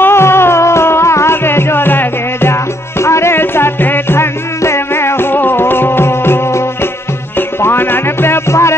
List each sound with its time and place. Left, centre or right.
0.0 s music: left